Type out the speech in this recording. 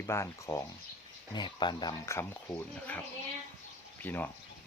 บ้านของแม่ปานดำค้ำคูณนะครับ พี่น้อง